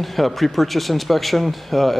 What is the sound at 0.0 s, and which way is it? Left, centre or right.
Speech, centre.